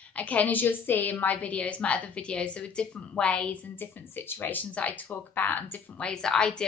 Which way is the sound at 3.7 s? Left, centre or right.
Left.